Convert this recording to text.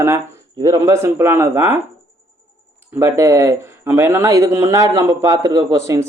தானே? இது ரொம்ப சிம்பிளானது தான். பட்டு நம்ம என்னென்னா, இதுக்கு முன்னாடி நம்ம பார்த்துருக்க கொஸ்டின்ஸ்.